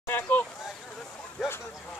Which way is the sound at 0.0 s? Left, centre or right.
Left.